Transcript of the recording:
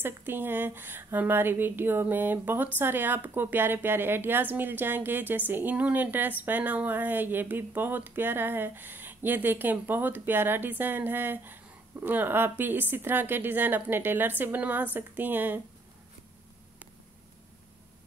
सकती हैं। हमारी वीडियो में बहुत सारे आपको प्यारे प्यारे आइडियाज़ मिल जाएंगे। जैसे इन्होंने ड्रेस पहना हुआ है, ये भी बहुत प्यारा है। ये देखें, बहुत प्यारा डिज़ाइन है। आप भी इसी तरह के डिज़ाइन अपने टेलर से बनवा सकती हैं।